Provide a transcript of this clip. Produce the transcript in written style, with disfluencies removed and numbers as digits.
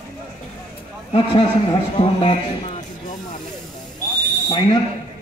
अच्छा संघर्षपूर्ण match final.